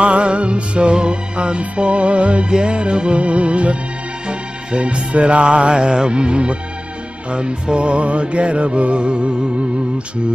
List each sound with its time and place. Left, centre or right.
0.0 s music: right